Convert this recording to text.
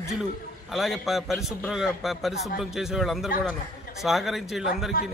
అలాగే పరిశుభ్రం చేసే వాళ్ళందరూ కూడాను సహకరించి వీళ్ళందరికీ.